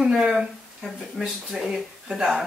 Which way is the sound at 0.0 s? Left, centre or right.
Centre.